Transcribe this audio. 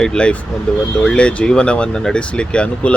Life, ಒಂದು ಒಳ್ಳೆಯ ಜೀವನವನ್ನು ನಡೆಸಲಿಕ್ಕೆ ಅನುಕೂಲ.